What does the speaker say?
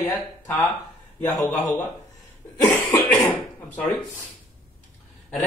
या था या होगा होगा। I am sorry.